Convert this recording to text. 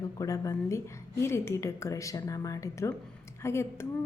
ಕೂಡ ಬಂದು ಈ ರೀತಿ ಡೆಕೋರೇಷನ್ನ ಮಾಡಿದರು. ಹಾಗೆ ತುಂಬ.